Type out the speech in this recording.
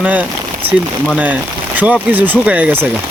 মানে সব কিছু শুকায় গেছে গা।